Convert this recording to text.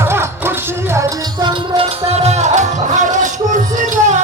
খুশি আজি চন্দ্র তারা, আরশ কুরসি।